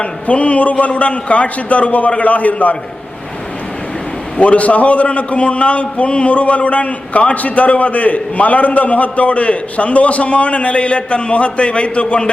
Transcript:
புன்முறுவலுடன் காட்சி தருபவர்களாக இருந்தார்கள். ஒரு சகோதரனுக்கு முன்னால் புன்முறுவலுடன் காட்சி தருவது, மலர்ந்த முகத்தோடு சந்தோஷமான நிலையிலே தன் முகத்தை வைத்துக் கொண்டு.